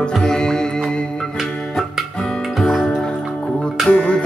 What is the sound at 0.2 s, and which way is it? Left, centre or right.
Music, centre.